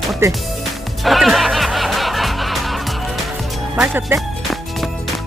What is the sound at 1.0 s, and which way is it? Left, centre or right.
Music, centre.